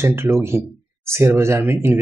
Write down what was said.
लोग ही शेयर बाजार में।